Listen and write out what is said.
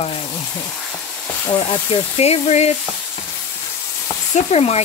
Or at your favorite supermarket.